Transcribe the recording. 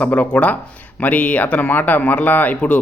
సభలో కూడా. మరి అతని మాట మరలా ఇప్పుడు.